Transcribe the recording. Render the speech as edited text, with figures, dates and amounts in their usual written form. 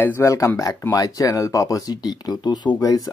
Welcome back to my channel Papaji Techno. तो so guys,